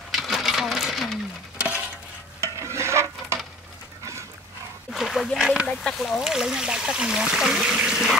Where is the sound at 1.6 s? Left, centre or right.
Centre.